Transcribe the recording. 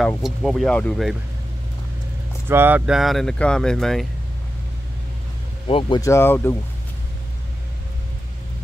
What would y'all do, baby? Drop down in the comments, man. What would y'all do?